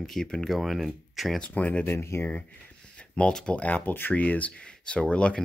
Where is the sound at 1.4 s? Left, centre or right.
Left.